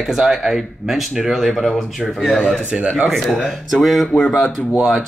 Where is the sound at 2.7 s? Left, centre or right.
Right.